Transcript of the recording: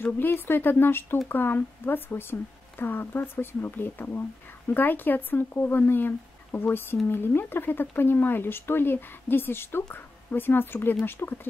Рублей стоит одна штука. 28. Так, 28 рублей того. Гайки оцинкованные. 8 миллиметров, я так понимаю, или что ли. 10 штук. 18 рублей одна штука, 3.